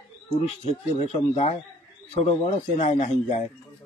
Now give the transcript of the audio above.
পুরুষ ঠেকতে ভেষম দায়, ছোট বড় চেনায় নাহি যায়।